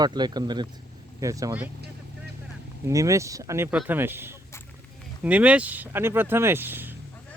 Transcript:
वाटलं एकंदरीत याच्यामध्ये. निमेश आणि प्रथमेश, निमेश आणि प्रथमेश.